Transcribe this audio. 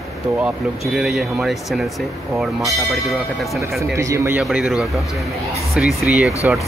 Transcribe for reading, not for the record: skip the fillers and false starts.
तो आप लोग जुड़े रहिए हमारे इस चैनल से और माता बड़ी दुर्गा का दर्शन करते कीजिए। मैया बड़ी दुर्गा का श्री श्री 108।